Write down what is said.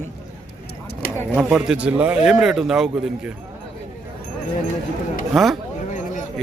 వనపర్తి జిల్లా. ఏం రేటు ఉంది ఆవుకు దీనికి? ఆ?